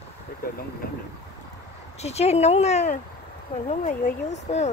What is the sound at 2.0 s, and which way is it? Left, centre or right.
Speech, left.